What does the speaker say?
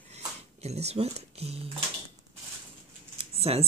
Elizabeth and